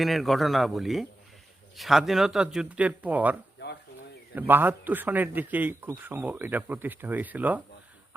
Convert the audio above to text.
দিনের ঘটনা বলি। স্বাধীনতা যুদ্ধের পর ৭২ সনের দিকেই খুব সম্ভব এটা প্রতিষ্ঠা হয়েছিল।